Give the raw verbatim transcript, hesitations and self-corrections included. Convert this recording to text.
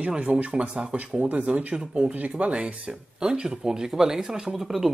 Nós vamos começar com as contas antes do ponto de equivalência. Antes do ponto de equivalência, nós temos o predomínio.